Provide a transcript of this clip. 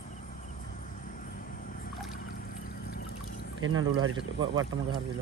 පෙන්නන්න උල හරියට වට්ටම ගහලා.